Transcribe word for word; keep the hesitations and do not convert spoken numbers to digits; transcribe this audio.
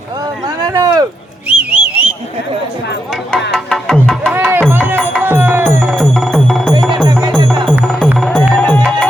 மகனோ. ஏய், மகனே.